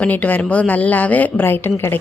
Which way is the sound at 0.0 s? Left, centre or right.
Left.